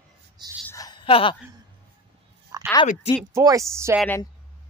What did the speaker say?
I have a deep voice, Shannon.